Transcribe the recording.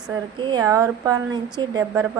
సరికి 50 రూపాయల నుంచి 70 రూపాయలు.